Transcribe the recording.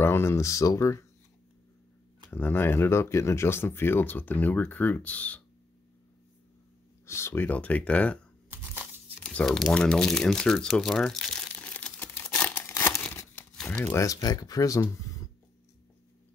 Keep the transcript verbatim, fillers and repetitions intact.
Brown in the silver. And then I ended up getting a Justin Fields with the new recruits. Sweet, I'll take that. It's our one and only insert so far. All right, last pack of Prizm.